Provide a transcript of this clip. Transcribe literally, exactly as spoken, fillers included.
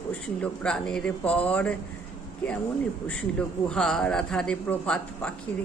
পুষিল প্রাণের পর, কেমনে পুষিল গুহার আধারে প্রভাত পাখির।